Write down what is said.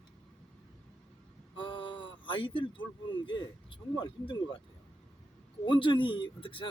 아이들 돌보는 게 정말 힘든 것 같아요. 온전히 어떻게 생각.